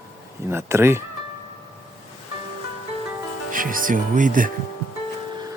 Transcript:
І на три. Що з цього вийде.